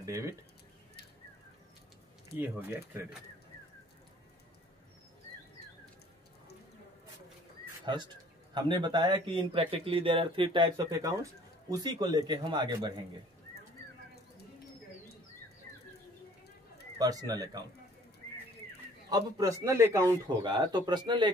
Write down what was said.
Debit, ये हो गया क्रेडिट। फर्स्ट हमने बताया कि in practically there are three types of accounts, उसी को लेके हम आगे बढ़ेंगे। Personal account. अब पर्सनल अकाउंट होगा तो पर्सनल।